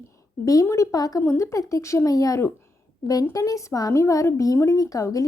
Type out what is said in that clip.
భీముడి పాక ముందు ప్రత్యక్షమయ్యారు. వెంటనే స్వామివారు భీముడిని.